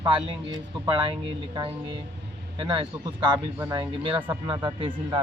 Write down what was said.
पालेंगे, इसको पढ़ाएंगे लिखाएंगे, है ना, इसको कुछ काबिल बनाएंगे। मेरा सपना था तहसीलदार।